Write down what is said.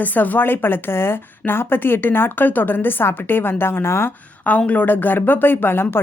செவ்வாழை பழத்தை 48 நாட்கள் தொடர்ந்து சாப்பிட்டுட்டே வந்தாங்கன்னா அவங்களோட கர்ப்பப்பை பலம்.